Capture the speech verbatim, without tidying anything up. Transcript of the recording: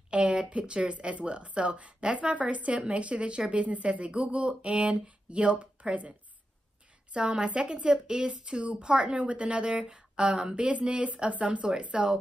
add pictures as well. So that's my first tip. Make sure that your business has a Google and Yelp presence. So my second tip is to partner with another um, business of some sort. So